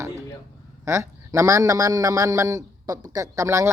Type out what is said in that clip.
ฮะ น้ำมันมันกำลัง